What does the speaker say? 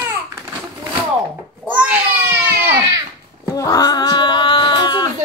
是不用。哇！哇！这里的。